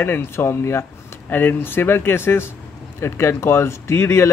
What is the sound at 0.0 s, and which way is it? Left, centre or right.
Speech, left.